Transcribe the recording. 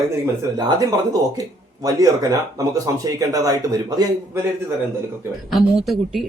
എനിക്ക് മനസ്സിലായില്ല. ആദ്യം പറഞ്ഞത് ഓക്കെ, വലിയ ഇറക്കന നമുക്ക് സംശയിക്കേണ്ടതായിട്ട് വരും. അത് ഞാൻ വിലയിരുത്തി തരാം എന്തായാലും കൃത്യമായിട്ട്. ആ മൂത്ത കുട്ടി.